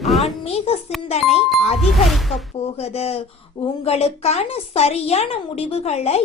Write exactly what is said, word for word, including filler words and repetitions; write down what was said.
ஆன்மீக சிந்தனை அதிகரிக்க போகுது. உங்களுக்கான சரியான முடிவுகளை.